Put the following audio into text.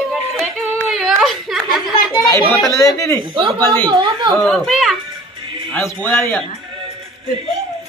అయిపోతలేదేంటి? అది పోయాలి.